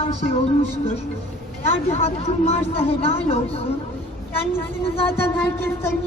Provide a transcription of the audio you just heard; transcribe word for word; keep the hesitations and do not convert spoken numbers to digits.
Her şey olmuştur. Eğer bir hakkım varsa helal olsun. Kendisini zaten herkes tanıyor.